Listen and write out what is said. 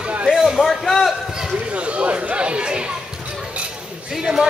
Caleb, mark up. Senior, mark.